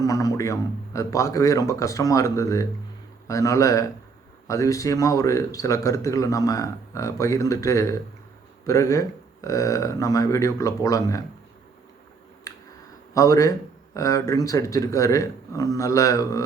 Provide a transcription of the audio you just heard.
பண்ண முடியும்? அது பார்க்கவே ரொம்ப கஷ்டமாக இருந்தது. அதனால் அது விஷயமா ஒரு சில கருத்துக்களை நம்ம பகிர்ந்துட்டு பிறகு நம்ம வீடியோக்குள்ளே போகலாங்க. அவர் ட்ரிங்க்ஸ் அடிச்சிருக்காரு, நல்ல.